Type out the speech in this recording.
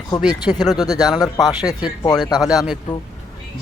খুবই ইচ্ছে ছিল যদি জানালার পাশে সিট পড়ে তাহলে আমি একটু।